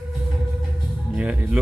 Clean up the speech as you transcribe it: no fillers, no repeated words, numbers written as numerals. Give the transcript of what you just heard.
Yeah, it